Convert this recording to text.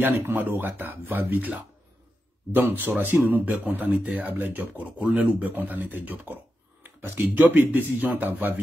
Yanni kuma dɔw ka ta va vite la. Donc sɔrɔdasi ninnu bɛɛ content tɛ Ablaye Diop kɔrɔ, colonel bɛɛ content tɛ Diop kɔrɔ, parce que Diop ye décision ta va vite.